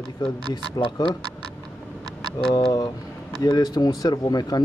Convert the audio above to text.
Adică disc placă. El este un servo mecanism.